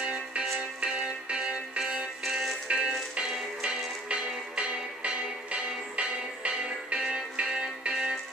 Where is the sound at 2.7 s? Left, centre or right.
Right.